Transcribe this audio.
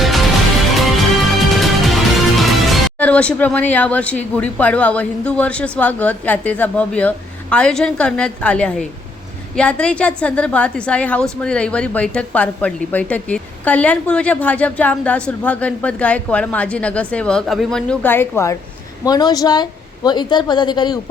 दरवर्षीप्रमाणे यावर्षी गुढीपाडवा व हिंदू वर्ष स्वागत यात्रेचा भव्य आयोजन करण्यात आले आहे. यात्रेच्या संदर्भात तिसाई हाऊसमध्ये रविवारी बैठक पार पडली. बैठकीत कल्याण पूर्वच्या भाजपच्या आमदार सुलभा गणपत गायकवाड, माजी नगरसेवक अभिमन्यू गायकवाड, मनोज राय व इतर पदाधिकारी.